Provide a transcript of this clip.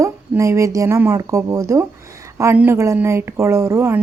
ನೈವೇದ್ಯನ ಮಾಡ್ಕೋಬೋದು. ಹಣ್ಣುಗಳನ್ನು ಇಟ್ಕೊಳ್ಳೋರು.